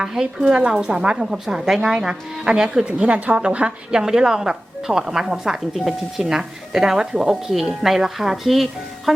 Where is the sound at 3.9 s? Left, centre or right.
Centre.